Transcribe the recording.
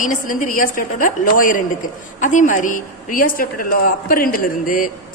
மைனஸ்ல இருந்து ரியாஸ்டேட்டோட லோயர் எண்டுக்கு. அதே மாதிரி ரியாஸ்டேட்டோட அப்பர் எண்ட்ல இருந்து.